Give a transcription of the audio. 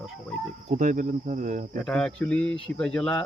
সবাই দেখেছে। কোথায় পেলেন স্যার? এটা অ্যাকচুয়ালি সিপাহীজলা।